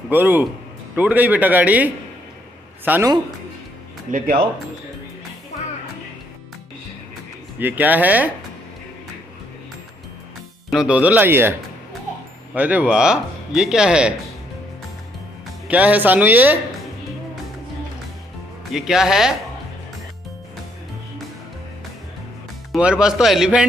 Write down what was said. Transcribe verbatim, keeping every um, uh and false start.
गोरू टूट गई बेटा गाड़ी। सानू लेके आओ। ये क्या है? सानू दो दो लाई है। अरे वाह, ये क्या है? क्या है सानू ये? ये क्या है? हमारे पास तो एलिफेंट।